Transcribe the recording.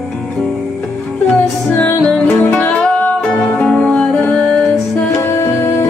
Listen and you know what I say.